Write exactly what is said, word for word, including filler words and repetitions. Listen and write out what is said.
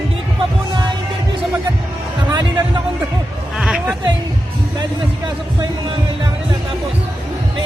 Hindi ko pa po na-interview sapagkat tanghali na rin ako dumating dahil nasikaso ko pa yung mga kailangan nila. Tapos may